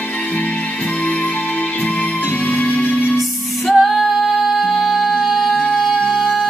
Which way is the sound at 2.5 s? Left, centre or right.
Left.